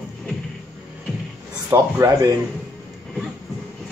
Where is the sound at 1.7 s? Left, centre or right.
Right.